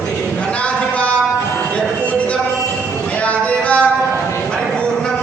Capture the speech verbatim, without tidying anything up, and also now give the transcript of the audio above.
గణాధిప యత్పూజితం మయా దేవ పరిపూర్ణం.